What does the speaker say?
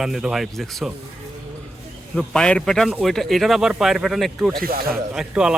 রাগান্বিত ভাইবস দেখছো, কিন্তু পায়ের প্যাটার্ন ওইটা, এটার আবার পায়ের প্যাটার্ন একটু ঠিকঠাক, একটু আলাদা।